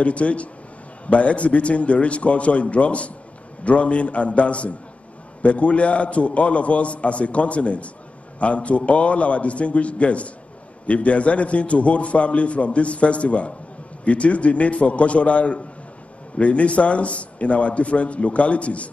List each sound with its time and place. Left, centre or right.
0.0 s a man's voice: left